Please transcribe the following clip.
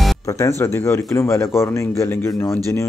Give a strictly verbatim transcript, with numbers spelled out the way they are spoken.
പ്രത്യേകം ശ്രദ്ധിക്കുക, ഒരിക്കലും വില കുറഞ്ഞ ഇങ്ക് അല്ലെങ്കിൽ നോൺ ജെന്യൂൻ.